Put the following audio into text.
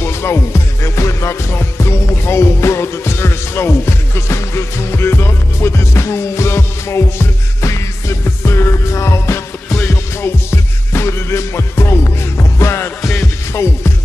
Low. And when I come through, whole world to turn slow. Cause Scooter screwed it up with his screwed up motion. Please sip and serve, call got the player potion. Put it in my throat. I'm riding candy coat.